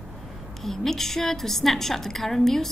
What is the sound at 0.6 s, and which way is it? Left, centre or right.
A woman's voice, centre.